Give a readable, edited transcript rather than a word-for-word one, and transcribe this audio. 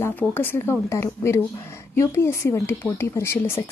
ఫోకస్డ్గా ఉంటారు. వీరు యూపీఎస్సీ వంటి పోటీ పరీక్షల్లో.